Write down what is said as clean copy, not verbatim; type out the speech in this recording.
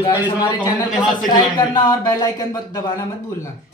हमारे चैनल को सब्सक्राइब करना और बेल आइकन दबाना मत भूलना।